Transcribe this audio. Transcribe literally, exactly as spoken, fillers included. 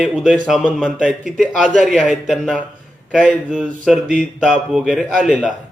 उदय सामंत म्हणतायत की ते आजारी आहेत, त्यांना काय सर्दी ताप वगैरे आलेला आहे.